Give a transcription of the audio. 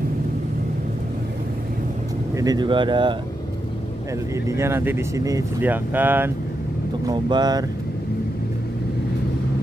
Ini juga ada LED-nya nanti di sini sediakan untuk nobar.